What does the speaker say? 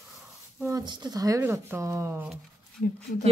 와, 진짜 다이어리 같다. 예쁘다.